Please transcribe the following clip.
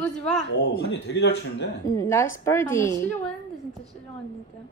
그러지 마. 오, 환희 되게 잘 치는데. Nice birdie. 치려고 했는데 진짜 치려고 했는데.